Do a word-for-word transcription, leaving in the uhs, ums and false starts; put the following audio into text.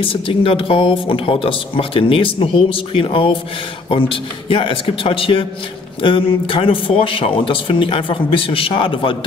Ding da drauf und haut das, macht den nächsten Homescreen auf und ja, es gibt halt hier ähm, keine Vorschau und das finde ich einfach ein bisschen schade, weil